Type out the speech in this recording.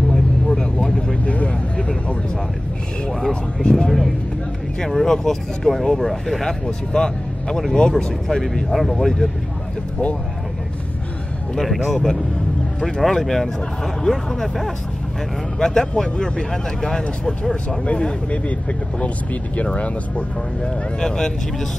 Like where that log is right there, he'd been over the side. Wow. There was some bushes here. He came real close to just going over. I think what happened was he thought, I'm going to go over, so he probably maybe, I don't know what he did, but he did the pull. I don't know. We'll never know, but pretty gnarly, man. It's like, fuck, we weren't going that fast. And at that point, we were behind that guy in the sport tour. So I don't know what happened. Maybe he picked up a little speed to get around the sport touring guy. I don't know. And then he just